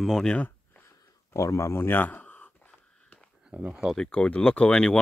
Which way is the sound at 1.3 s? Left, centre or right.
Left.